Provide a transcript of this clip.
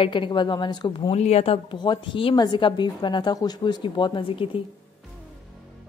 Add करने के बाद मामा ने इसको भून लिया था। बहुत ही मज़े का बीफ बना था, खुशबू इसकी बहुत मज़े की थी।